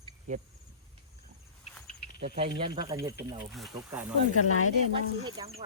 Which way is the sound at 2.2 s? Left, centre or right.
Centre.